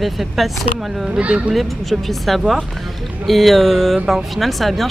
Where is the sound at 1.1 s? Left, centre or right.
Right.